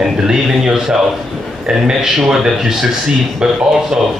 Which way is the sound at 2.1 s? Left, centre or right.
Centre.